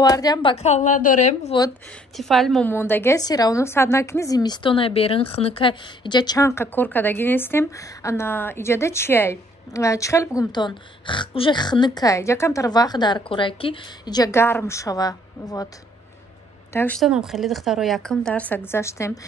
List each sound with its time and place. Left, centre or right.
0.0 s a woman's voice: centre
1.6 s a woman's voice: centre
16.7 s a woman's voice: centre